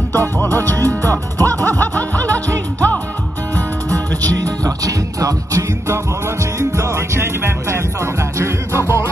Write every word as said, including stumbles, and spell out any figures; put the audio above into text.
Palacsinta, palacsinta, csinta, csinta, csinta, palacsinta, negyven perc, András. Csinta,.